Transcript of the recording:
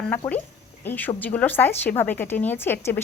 রান্না করি এই সবজিগুলোর সাইজ সেভাবে কেটে নিয়েছি। এর চেয়ে বেশি।